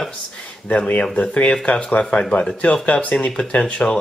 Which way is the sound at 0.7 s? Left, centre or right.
Left.